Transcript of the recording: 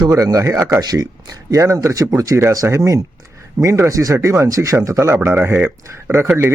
शुभ रंग आहे आकाशी. यानंतरची पुढची रास आहे मीन. मीन राशीसाठी मानसिक शांतता लाभणार आहे. रखडलेली.